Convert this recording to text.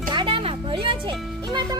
ગાડામાં ભર્યો છે, એમાં.